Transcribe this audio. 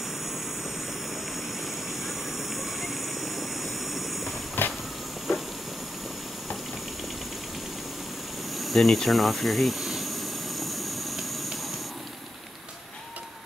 Then you turn off your heat.